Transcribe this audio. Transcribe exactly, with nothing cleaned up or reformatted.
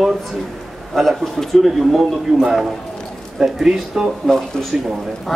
Sforzi alla costruzione di un mondo più umano. Per Cristo nostro Signore.